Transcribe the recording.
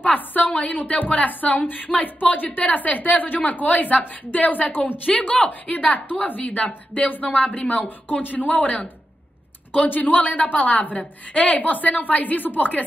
Preocupação aí no teu coração, mas pode ter a certeza de uma coisa: Deus é contigo e da tua vida Deus não abre mão. Continua orando. Continua lendo a palavra. Ei, você não faz isso porque